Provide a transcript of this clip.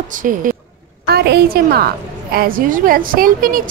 হচ্ছে। আর এই যে মা as usual selfie নিচ্ছে।